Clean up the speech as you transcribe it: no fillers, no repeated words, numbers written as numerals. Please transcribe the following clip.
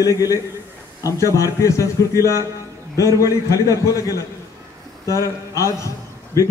गेले, आमच्या भारतीय संस्कृतीला दरवेळी खाली दाखवलं गेलं, तर आज.